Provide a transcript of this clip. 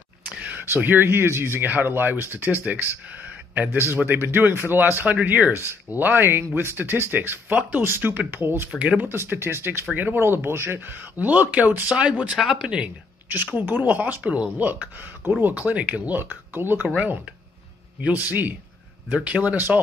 So here he is using How to Lie with Statistics. And this is what they've been doing for the last 100 years. Lying with statistics. Fuck those stupid polls. Forget about the statistics. Forget about all the bullshit. Look outside what's happening. Just go to a hospital and look. Go to a clinic and look. Go look around. You'll see. They're killing us all.